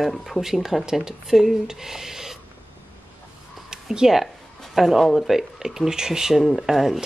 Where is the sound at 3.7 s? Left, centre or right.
Centre.